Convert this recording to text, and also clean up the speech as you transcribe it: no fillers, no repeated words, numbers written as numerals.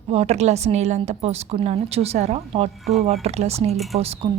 Water glass నీళ్ళంతా పోసుకున్నాను. చూసారా, 2 water glass నీళ్ళు పోసుకున్నాను.